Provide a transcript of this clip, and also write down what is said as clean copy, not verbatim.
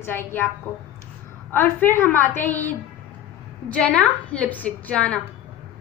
जाएगी आपको। और फिर हम आते हैं जना लिपस्टिक, जाना।